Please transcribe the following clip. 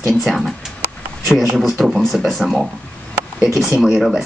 Кінцями, що я живу з трупом себе самого, як і всі мої ровесники.